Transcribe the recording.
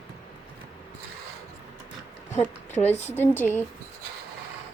헛, 그러시든지.